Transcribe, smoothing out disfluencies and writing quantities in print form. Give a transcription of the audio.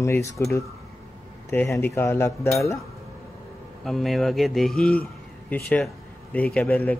මිරිස් කුඩුත් තේ හැඳි කාලක් දාලා මම මේ වගේ දෙහි යුෂ දෙහි කැබැල්ල.